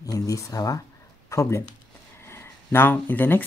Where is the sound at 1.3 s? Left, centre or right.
Left.